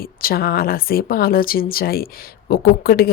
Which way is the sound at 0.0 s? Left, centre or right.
Left.